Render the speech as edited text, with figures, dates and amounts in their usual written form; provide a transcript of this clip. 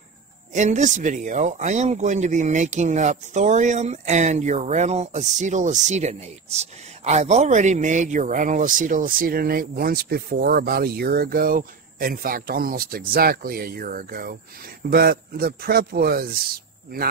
In this video, I am going to be making up thorium and uranyl acetylacetonates. I've already made uranyl acetylacetonate once before, about a year ago. In fact, almost exactly a year ago. But the prep was not